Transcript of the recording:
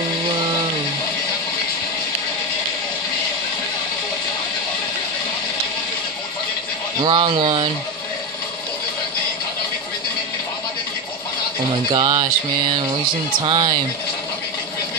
Whoa. Wrong one. Oh my gosh, man, I'm wasting time.